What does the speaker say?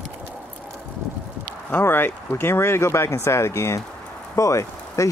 All right, we're getting ready to go back inside again. Boy, they